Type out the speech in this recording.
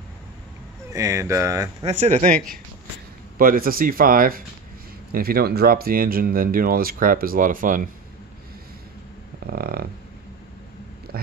And that's it, I think. But it's a C5, and if you don't drop the engine, then doing all this crap is a lot of fun. I